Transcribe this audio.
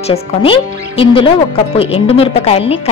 చేసుకొని ఇందులో ఒక కప్పు ఎండుమిరపకాయల్ని